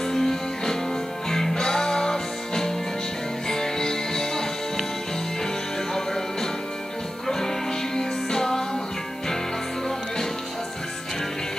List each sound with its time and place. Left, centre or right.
0.0 s music: centre
7.2 s music: centre